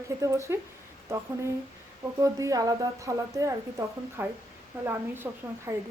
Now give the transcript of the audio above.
খেতে বসি তখনই ওকেও দিই আলাদা থালাতে আর কি, তখন খাই, নাহলে আমি সবসময় খাইয়ে দিই।